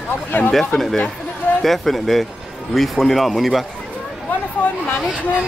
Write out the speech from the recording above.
And definitely, definitely refunding our money back. I want to find the management.